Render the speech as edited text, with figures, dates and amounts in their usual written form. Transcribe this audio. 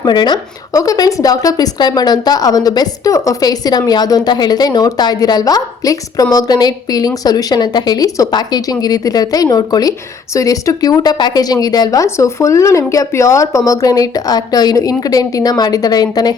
ಮಾಡೋಣ. Okay friends, doctor prescribe ಮಾಡುವಂಥ ಆ ಒಂದು best face serum ಯಾವುದು ಅಂತ ಹೇಳಿದ್ರೆ, ನೋಡ್ತಾ ಇದ್ದೀರಲ್ವಾ, ಪ್ಲಿಕ್ಸ್ ಪೊಮೊಗ್ರನೇಟ್ ಪೀಲಿಂಗ್ ಸೊಲ್ಯೂಷನ್ ಅಂತ ಹೇಳಿ. ಸೊ ಪ್ಯಾಕೇಜಿಂಗ್ ಈ ರೀತಿ ಇರುತ್ತೆ, ನೋಡ್ಕೊಳ್ಳಿ. ಸೊ ಇದೆಷ್ಟು ಕ್ಯೂಟ್ ಪ್ಯಾಕೇಜಿಂಗ್ ಇದೆ ಅಲ್ವಾ? ಸೊ ಫುಲ್ಲು ನಿಮಗೆ ಪ್ಯೂರ್ ಪೊಮೊಗ್ರನೇಟ್ ಏನು ಇಂಗ್ರೀಡಿಯೆಂಟ್ ಇಂದ ಮಾಡಿದ್ದಾರೆ ಅಂತಾನೆ.